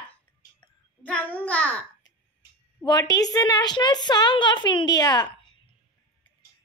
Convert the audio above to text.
Ganga. What is the national song of India?